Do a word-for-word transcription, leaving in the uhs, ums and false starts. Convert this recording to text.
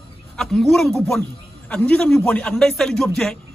Ak nguuram gu bon gi ak njiitam yu bon yi ak Ndeye Saly Diop Dieng.